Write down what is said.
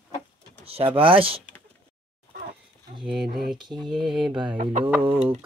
शाबाश। ये देखिए भाई लोग।